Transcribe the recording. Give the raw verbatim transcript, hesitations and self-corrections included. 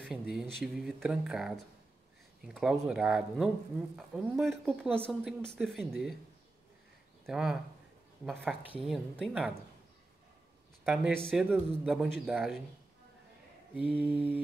Defender, a gente vive trancado, enclausurado. Não, a maioria da população não tem como se defender. Tem uma, uma faquinha, não tem nada. Está à mercê da, da bandidagem. E